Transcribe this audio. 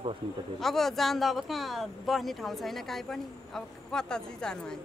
अब जाँदा अब कहाँ बस्ने ठाउँ छैन कहीँ पनि, अब कता चाहिँ जानु हामी?